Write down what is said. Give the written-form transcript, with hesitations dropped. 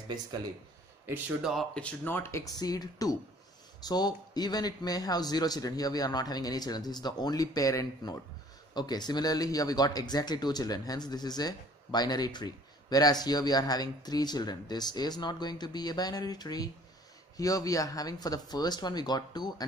Basically, it should not exceed 2. So even it may have 0 children. Here we are not having any children. This is the only parent node. Okay, similarly here we got exactly 2 children. Hence this is a binary tree. Whereas here we are having 3 children. This is not going to be a binary tree. Here we are having, for the first one we got 2 and